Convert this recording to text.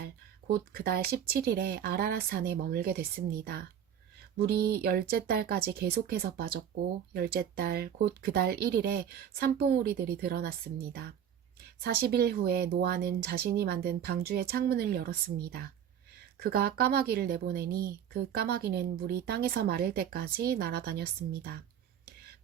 곧 그달 17일에 아라랏산에 머물게 됐습니다. 물이 열째 달까지 계속해서 빠졌고 열째 달 곧 그달 1일에 산봉우리들이 드러났습니다. 40일 후에 노아는 자신이 만든 방주의 창문을 열었습니다. 그가 까마귀를 내보내니 그 까마귀는 물이 땅에서 마를 때까지 날아다녔습니다.